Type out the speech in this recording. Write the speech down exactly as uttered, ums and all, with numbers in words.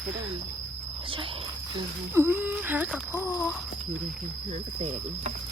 ก็ได้ ใช่ อืมหากับพ่อ หากระแตก